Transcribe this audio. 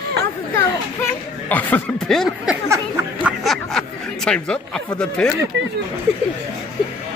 Off of the pin. Off of the pin? Time's up. Off of the pin.